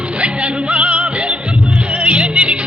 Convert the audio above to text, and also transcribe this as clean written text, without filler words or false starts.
வெட்டருவா வேலுக்கம்பு ஏந்தி.